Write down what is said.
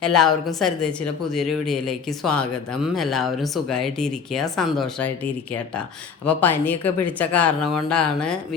എല്ലാവർക്കും സരിതേച്ചിയുടെ പുതിയൊരു വീഡിയോയിലേക്ക് സ്വാഗതം. എല്ലാവരും സുഖമായിട്ടിരിക്കുക, സന്തോഷമായിട്ടിരിക്കുക കേട്ടോ. അപ്പോൾ പനിയൊക്കെ പിടിച്ച കാരണം കൊണ്ടാണ്.